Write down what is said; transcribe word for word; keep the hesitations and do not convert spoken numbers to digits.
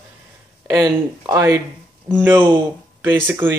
And I know basically.